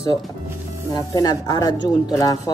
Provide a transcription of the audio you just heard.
Non appena ha raggiunto la